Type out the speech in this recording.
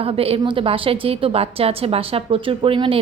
হবে। এর মধ্যে বাসায় যেহেতু বাচ্চা আছে, বাসা প্রচুর পরিমাণে।